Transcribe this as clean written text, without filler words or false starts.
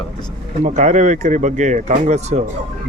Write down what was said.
ನಮ್ಮ ಕಾರ್ಯವೈಖರಿ ಬಗ್ಗೆ ಕಾಂಗ್ರೆಸ್.